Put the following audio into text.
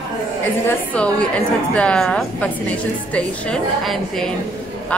As you guys saw, we entered the vaccination station and then